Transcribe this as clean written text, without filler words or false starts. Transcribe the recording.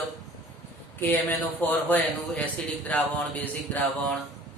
KMnO4 હોય એનું acidic દ્રાવણ, બેઝિક દ્રાવણ.